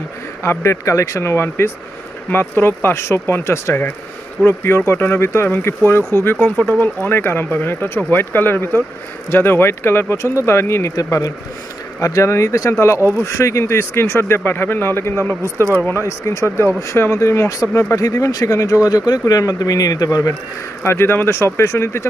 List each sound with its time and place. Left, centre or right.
0.4 s speech: left
11.0 s speech: left
20.8 s speech: left